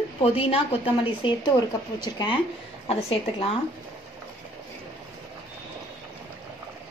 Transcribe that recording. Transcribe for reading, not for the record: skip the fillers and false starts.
புதினா கொத்தமல்லி சேர்த்து ஒரு கப் வச்சுருக்கேன், அதை சேர்த்துக்கலாம்.